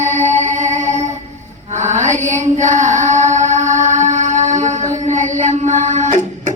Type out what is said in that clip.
Aryankavu Nallamma.